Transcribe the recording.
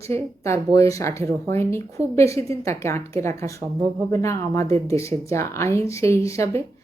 তার বয়স 18 হয়নি, খুব বেশি দিন তাকে আটকে রাখা সম্ভব হবে না আমাদের দেশের যা আইন সেই হিসাবে।